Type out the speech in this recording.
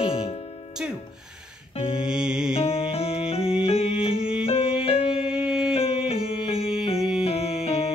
2. E.